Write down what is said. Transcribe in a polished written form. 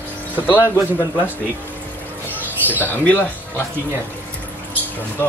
Setelah gue simpan plastik, kita ambillah lakinya. Contoh.